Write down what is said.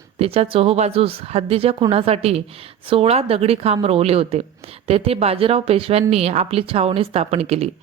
तिच्या चोहोबाजूस हद्दीच्या खुणासाठी 16 दगडी खांब रोवले होते. तेथे बाजीराव पेशव्यांनी आपली छावणी स्थापन केली.